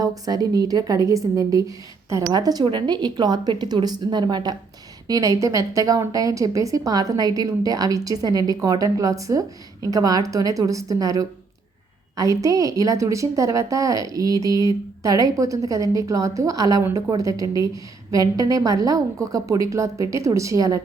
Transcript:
ఒకసారి నీట్గా కడిగేసిందండి. తర్వాత చూడండి ఈ క్లాత్ పెట్టి తుడుస్తుందనమాట. నేనైతే మెత్తగా ఉంటాయని చెప్పేసి పాత నైటీలు ఉంటే అవి ఇచ్చేసానండి, కాటన్ క్లాత్స్, ఇంకా వాటితోనే తుడుస్తున్నారు. అయితే ఇలా తుడిచిన తర్వాత ఇది తడైపోతుంది కదండి క్లాత్, అలా ఉండకూడదటండి. వెంటనే మళ్ళీ ఇంకొక పొడి క్లాత్ పెట్టి తుడిచేయాలట.